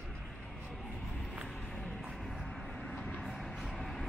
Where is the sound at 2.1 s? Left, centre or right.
Centre.